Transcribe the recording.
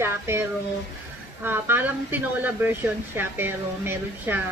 Pero parang tinola version siya, pero meron siya.